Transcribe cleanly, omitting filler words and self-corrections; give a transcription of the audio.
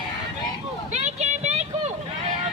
ಬೇಕೇ ಬೇಕು.